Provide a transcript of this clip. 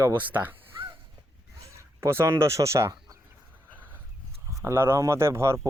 অবস্থা, প্রচণ্ড শসা, আল্লাহর রহমতে ভরপুর।